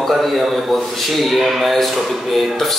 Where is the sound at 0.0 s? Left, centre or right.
Centre.